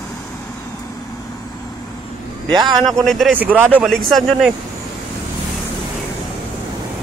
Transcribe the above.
Biyaan ako ni dire, sigurado maligsan yun eh.